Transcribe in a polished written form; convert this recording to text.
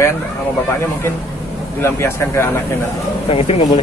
Sama bapaknya mungkin dilampiaskan ke anaknya nanti. Yang istri nggak boleh.